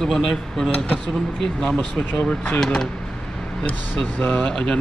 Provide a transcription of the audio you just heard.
One knife for the Katsuramuki. Now I'm gonna switch over to this is a